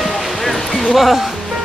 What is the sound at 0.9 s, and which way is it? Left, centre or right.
Speech, centre.